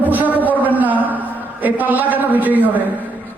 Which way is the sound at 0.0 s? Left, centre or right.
Right.